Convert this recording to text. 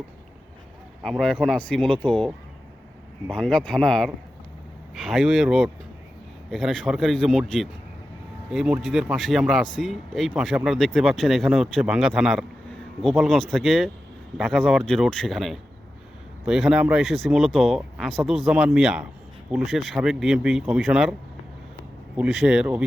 আমরা এখন আছি মূলত ভাঙ্গা থানার হাইওয়ে রোড, এখানে সরকারি যে মসজিদ, এই মসজিদের পাশেই আমরা আছি। এই পাশে আপনারা দেখতে পাচ্ছেন এখানে হচ্ছে ভাঙ্গা থানার গোপালগঞ্জ থেকে ঢাকা যাওয়ার যে রোড সেখানে। তো এখানে আমরা এসেছি মূলত আসাদুজ্জামান মিয়া, পুলিশের সাবেক ডিএমপি কমিশনার, পুলিশের।